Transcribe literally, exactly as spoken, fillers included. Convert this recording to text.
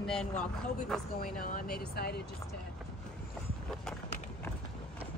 And then while COVID was going on, they decided just to.